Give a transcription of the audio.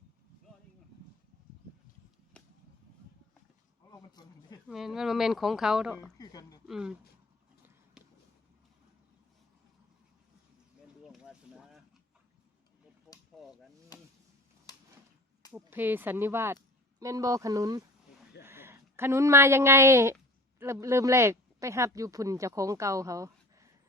ของเรามันตัวนั้นดิ แม่นมันบ่แม่นของเขาเนาะ คือกันนะ อืม แม่นดวงวาสนา พบพ่อกัน บุพเพสันนิวาสแม่นบ่ขนุน ขนุนมายังไง เริ่มแรกไปหับอยู่พุ่นเจ้าของเก่าเขา